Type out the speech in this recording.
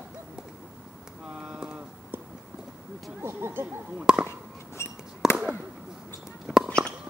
3-2. 1.